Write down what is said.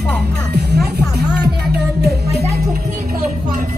บอกค่ะท่านสามารถเนี่ยเดินดื่มไปได้ทุกที่เติมความ